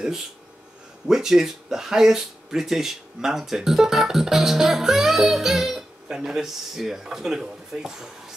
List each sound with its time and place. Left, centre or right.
1.0 s speech: centre